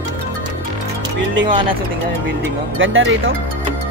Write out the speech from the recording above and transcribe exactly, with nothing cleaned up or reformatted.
Building mga kanats, tingnan yung building oh. Ganda rito.